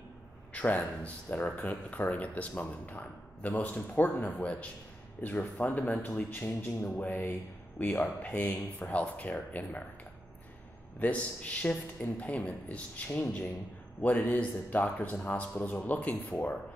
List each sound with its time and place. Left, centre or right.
0.5 s a man's voice: left
11.0 s speech: left